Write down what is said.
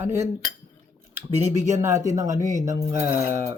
Ano yan, binibigyan natin ng ano eh, ng